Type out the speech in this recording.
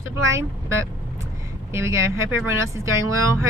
To blame, but here we go. Hope everyone else is going well.